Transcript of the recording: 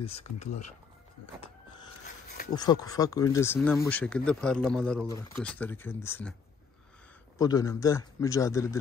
Sıkıntılar. Evet. Ufak ufak öncesinden bu şekilde parlamalar olarak gösterir kendisini. Bu dönemde mücadele.